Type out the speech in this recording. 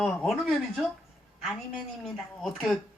어느 면이죠? 아니면입니다. 어떻게?